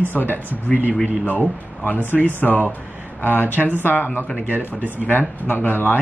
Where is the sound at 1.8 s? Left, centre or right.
Left.